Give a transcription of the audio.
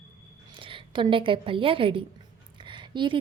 ತೊಂಡೆಕಾಯಿ ಪಲ್ಯ ರೆಡಿ. ಈ ರೀತಿ.